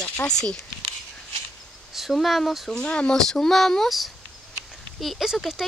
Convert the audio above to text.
Así. Sumamos, sumamos, sumamos. Y eso que está